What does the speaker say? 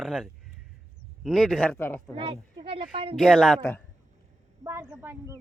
धरणार आहे. नीट घरचा रस्ता धरणार. तिकडलं पाणी. गेला आता. बारकं पाणी.